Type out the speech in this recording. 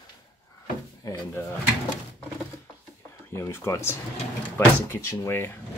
And here we've got basic kitchenware.